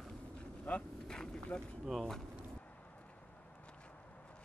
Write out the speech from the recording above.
Ja, gut geklappt. Ja.